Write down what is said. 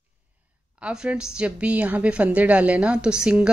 आप फ्रेंड्स जब भी यहाँ पे फंदे डालें ना तो सिंगल।